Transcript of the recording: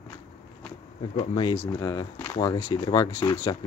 They've got amazing wagashi. The wagashi is Japanese.